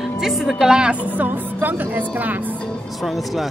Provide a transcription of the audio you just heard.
This is glass, so strong as glass. Strong as glass.